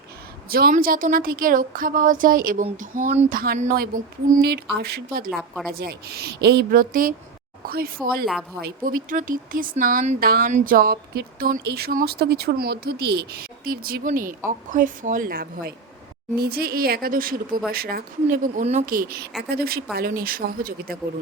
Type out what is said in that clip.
যম যাতনা থেকে রক্ষা পাওয়া যায় এবং ধন, ধান্য এবং পুণ্যের আশীর্বাদ লাভ করা যায়। এই ব্রতে অক্ষয় ফল লাভ হয়। পবিত্র তীর্থে স্নান, দান, জপ, কীর্তন এই সমস্ত কিছুর মধ্য দিয়ে ব্যক্তির জীবনে অক্ষয় ফল লাভ হয়। নিজে এই একাদশীর উপবাস রাখুন এবং অন্যকে একাদশী পালনে সহযোগিতা করুন।